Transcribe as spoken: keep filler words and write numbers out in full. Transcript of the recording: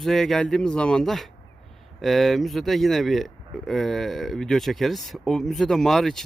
Müzeye geldiğimiz zaman da e, müzede yine bir e, video çekeriz. O müzede mağara için.